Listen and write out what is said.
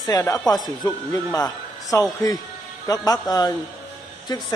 Xe đã qua sử dụng nhưng mà sau khi các bác chiếc xe.